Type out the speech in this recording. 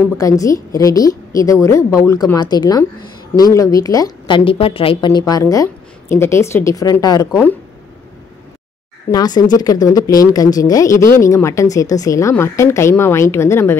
கஞ்சி ரெடி. இதை ஒரு பவுலுக்கு மாற்றிடலாம். நீங்களும் வீட்டில் கண்டிப்பாக ட்ரை பண்ணி பாருங்கள். இந்த டேஸ்ட்டு டிஃப்ரெண்ட்டாக இருக்கும். நான் செஞ்சுருக்கிறது வந்து பிளெயின் கஞ்சிங்க. இதையே நீங்கள் மட்டன் சேர்த்தும் செய்யலாம். மட்டன் கைமா வாங்கிட்டு வந்து நம்ம